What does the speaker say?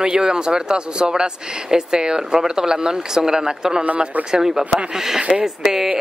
Y yo íbamos a ver todas sus obras, Roberto Blandón, que es un gran actor, no nada más porque sea mi papá.